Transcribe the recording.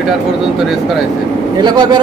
Metre পর্যন্ত race করাইছে। এগুলো কয়?